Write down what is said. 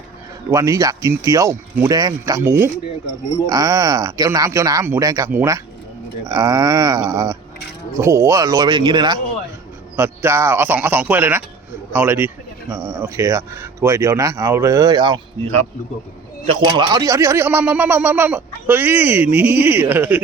วันนี้อยากกินเกี๊ยว หมูแดงกากหมู หมูแดงกับหมูรวม เกี๊ยวน้ำเกี๊ยวน้ำหมูแดงกากหมูนะ หมูแดง โอ้โหโรยไปอย่างนี้เลยนะ พระเจ้าเอาสองถ้วยเลยนะ เอาอะไรดีโอเคครับถ้วยเดียวนะ เอาเลยเอานี่ครับ ลืมตัวผม จะควงเหรอเอาดิเอาดิเอาดิเอามามามามามามาเฮ้ยนี่